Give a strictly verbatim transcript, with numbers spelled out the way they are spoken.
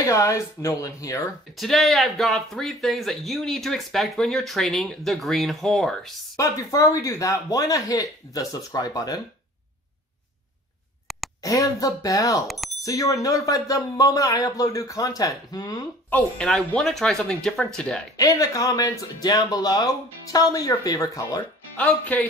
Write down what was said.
Hey guys, Nolan here. Today I've got three things that you need to expect when you're training the green horse. But before we do that, why not hit the subscribe button and the bell so you are notified the moment I upload new content, hmm? Oh, and I want to try something different today. In the comments down below, tell me your favorite color. Okay,